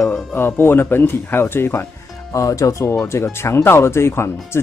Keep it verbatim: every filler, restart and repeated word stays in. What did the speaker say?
呃波纹的本体，还有这一款呃叫做这个强盗的这一款自。